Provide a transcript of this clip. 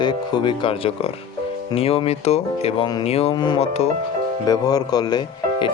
খুবই কার্যকর। নিয়মিত এবং নিয়ম মতো ব্যবহার করলে।